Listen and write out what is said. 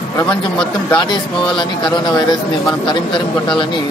ప్రపంచం మొత్తం దాటేసిపోవాలని, corona virus ని మనం తరిమి తరిమి కొట్టాలని.